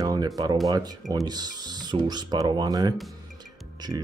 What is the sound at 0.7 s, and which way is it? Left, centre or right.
Speech, centre.